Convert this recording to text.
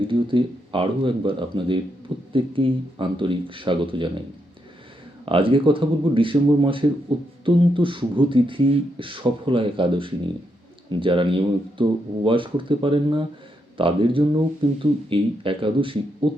ভিডিওতে আরও একবার আপনাদের প্রত্যেককেই আন্তরিক স্বাগত জানাই। আজকে কথা বলবো ডিসেম্বর মাসের অত্যন্ত শুভ তিথি সফলা একাদশী নিয়ে। যারা নিয়মিত উপবাস করতে পারেন না তাদের জন্যও কিন্তু এই একাদশী।